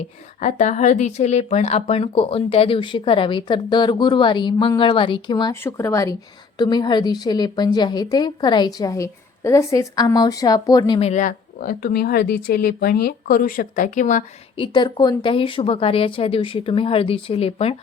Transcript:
आता हळदीचे लेपन आपण कोणत्या दिवशी करावे? तर दर गुरुवारी, मंगळवारी किंवा शुक्रवारी तुम्ही हळदीचे लेपन जे आहे ते करायचे आहे. तसेच अमावस्या पौर्णिमेला तुम्ही हळदीचे लेपन हे करू शकता किंवा इतर कोणत्याही शुभकार्याच्या दिवशी तुम्ही हळदीचे लेपन.